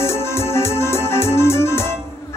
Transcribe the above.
(no speech)